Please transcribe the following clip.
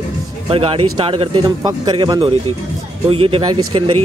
पर गाड़ी स्टार्ट करते एकदम पक करके बंद हो रही थी। तो ये डिफेक्ट इसके अंदर ही।